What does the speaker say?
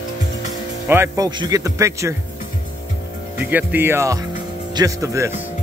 All right, folks, you get the picture. You get the gist of this.